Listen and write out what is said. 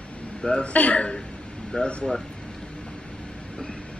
That's like.